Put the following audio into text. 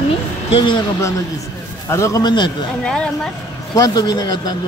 ¿Qué viene comprando aquí? Arroz con menestra. Nada más. ¿Cuánto viene gastando?